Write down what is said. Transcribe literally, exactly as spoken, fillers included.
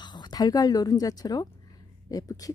달걀 노른자처럼 예쁘게.